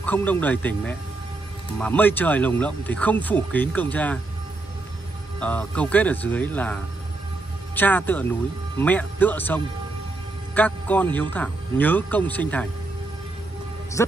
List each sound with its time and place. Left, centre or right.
0.0 s speech: centre
5.4 s speech: centre
14.0 s a man's voice: centre